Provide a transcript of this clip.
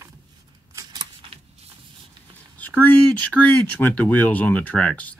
Screech, screech went the wheels on the tracks.